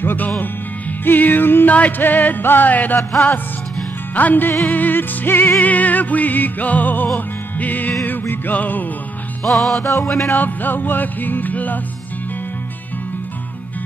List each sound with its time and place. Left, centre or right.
0.0 s speech: left
1.0 s music: left
1.7 s music: left
3.0 s music: centre
4.1 s music: left
9.4 s music: centre
10.3 s music: left